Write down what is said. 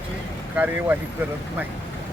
कार्यवाही करत नाही.